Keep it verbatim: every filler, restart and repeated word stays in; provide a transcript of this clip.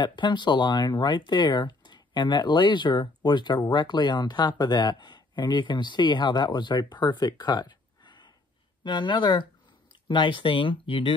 That pencil line right there, and that laser was directly on top of that, and you can see how that was a perfect cut. Now, another nice thing you do